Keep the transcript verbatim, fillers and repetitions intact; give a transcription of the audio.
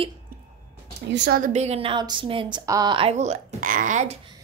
You saw the big announcements. Uh, I will add.